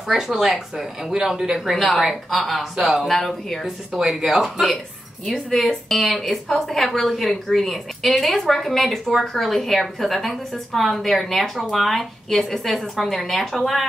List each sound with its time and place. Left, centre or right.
0.1 s speech: centre
1.8 s a woman's voice: centre
4.2 s speech: centre
5.2 s a woman's voice: centre